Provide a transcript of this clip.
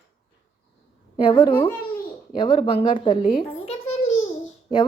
ఎవరు? ఎవరు బంగారు తల్లి? బంగారు తల్లి.